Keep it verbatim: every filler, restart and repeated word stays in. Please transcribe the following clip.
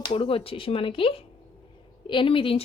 పొడుగు వచ్చేసి మనకి ఎనిమిది ఇంచులు.